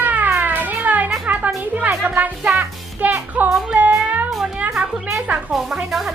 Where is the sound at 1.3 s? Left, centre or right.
Right.